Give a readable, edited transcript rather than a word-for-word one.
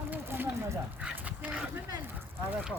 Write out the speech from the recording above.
Ah, d'accord.